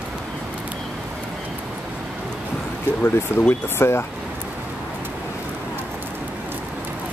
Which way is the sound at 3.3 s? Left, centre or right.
Left.